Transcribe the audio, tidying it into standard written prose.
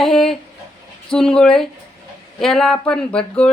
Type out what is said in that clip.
आहे चुनगोळे, याला आपण भटगोळे.